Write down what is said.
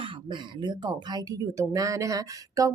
แหมเลือกกองไพ่ที่อยู่ตรงหน้านะคะกอง